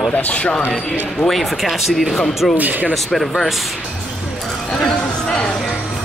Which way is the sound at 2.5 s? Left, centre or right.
Right.